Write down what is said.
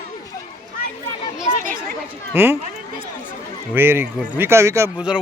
Very good. विका, विका जरा.